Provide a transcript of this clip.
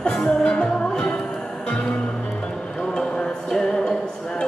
It's not in my head. Your heart's just like.